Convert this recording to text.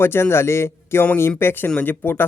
पचन झाले किंवा मग इम्पॅक्शन म्हणजे पोटा.